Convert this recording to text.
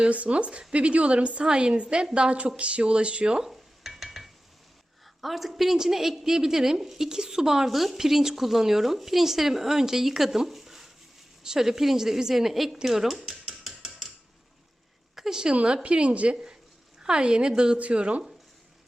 Oluyorsunuz ve videolarım sayenizde daha çok kişiye ulaşıyor. Artık pirincini ekleyebilirim. 2 su bardağı pirinç kullanıyorum. Pirinçlerimi önce yıkadım. Şöyle pirinci de üzerine ekliyorum. Kaşığımla pirinci her yerine dağıtıyorum.